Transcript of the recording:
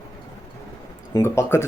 உங்கள் பக்கத்து.